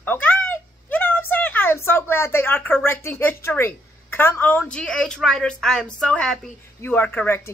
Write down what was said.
Okay? You know what I'm saying? I am so glad they are correcting history. Come on, GH writers. I am so happy you are correcting.